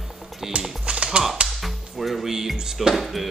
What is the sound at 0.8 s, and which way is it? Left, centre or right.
Tap, right.